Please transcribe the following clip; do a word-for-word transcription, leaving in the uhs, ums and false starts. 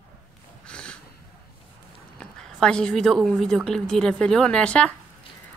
Faci și video, un videoclip di Revelion, așa?